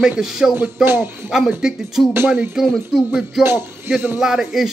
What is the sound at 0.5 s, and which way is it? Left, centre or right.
Music, right.